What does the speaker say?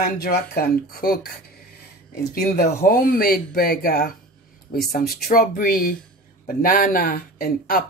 Sandra Can Cook. It's been the homemade burger with some strawberry, banana, and apple.